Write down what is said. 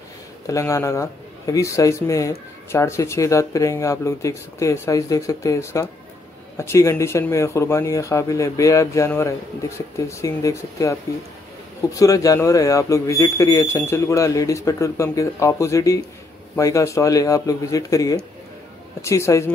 तेलंगाना का। Heavy size में है, 4 से 6 दांत पे रहेंगे। आप लोग देख सकते हैं, साइज़ देख सकते हैं इसका। अच्छी कंडीशन में है, कुर्बानी के काबिल है, बेऐब जानवर है। देख सकते हैं, सींग देख सकते हैं आपकी, खूबसूरत जानवर है। आप लोग विजिट करिए, चंचलगुड़ा ladies petrol pump के अपोजिट ही भाई का स्टॉल है। आप लोग विजिट करिए, अच्छी साइज़ में।